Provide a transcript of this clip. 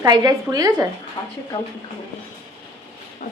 Fried rice ফুরিয়ে গেছে? আছে, কালকে খাবো।